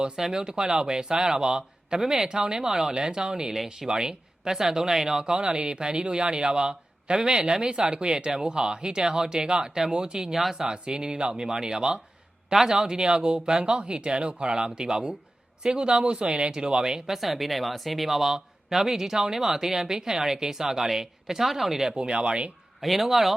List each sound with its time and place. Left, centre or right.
0.2 s speech: centre
5.2 s speech: right
17.2 s speech: centre; by 22.5 s right
22.8 s speech: centre